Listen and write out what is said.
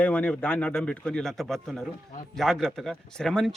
అనే దాన్ని అడ్డం పెట్టుకొని వీళ్ళంతా బతున్నారు. జాగ్రత్తగా శ్రమ నుంచి.